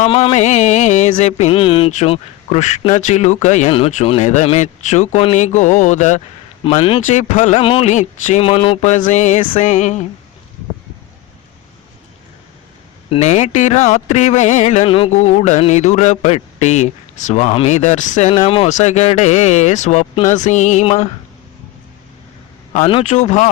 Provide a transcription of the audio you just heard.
నామమే జపించు కృష్ణ చిలుకయనుచు నెదమెచ్చుకొని గోద మంచి ఫలములిచ్చి మనుపజేసే. నేటి రాత్రి వేళను గూడ నిదురపట్టి స్వామి దర్శనమొసగడే స్వప్నసీమ అనుచు.